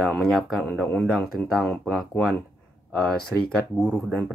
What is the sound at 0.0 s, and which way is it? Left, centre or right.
Speech, centre.